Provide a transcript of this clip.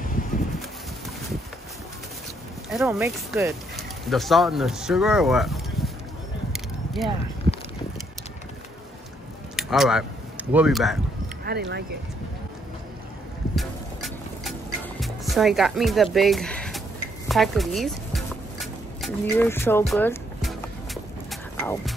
It don't mix good. The salt and the sugar or what? Yeah. All right, we'll be back. I didn't like it. So I got me the big pack of these. And these are so good. Ow.